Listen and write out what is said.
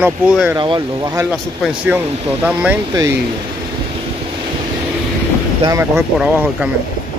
No pude grabarlo, bajar la suspensión totalmente y déjame coger por abajo el camión.